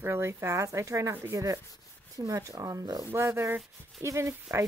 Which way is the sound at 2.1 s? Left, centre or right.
Right.